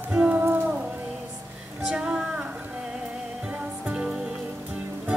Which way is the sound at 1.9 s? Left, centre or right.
Centre.